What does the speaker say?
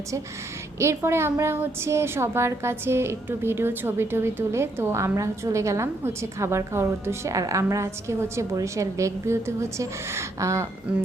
এরপরে আমরা হচ্ছে সবার কাছে একটু ভিডিও ছবি টবি তুলে তো আমরা চলে গেলাম হচ্ছে খাবার খাওয়ার উদ্দেশ্যে। আর আমরা আজকে হচ্ছে বরিশাল লেক ভিউতে হচ্ছে।